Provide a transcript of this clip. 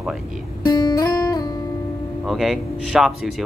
over 2。OK，sharp 少少。